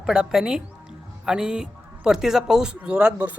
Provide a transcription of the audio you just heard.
टप्प्याटप्प्याने आणि परतीचा पाऊस जोरात बरसू.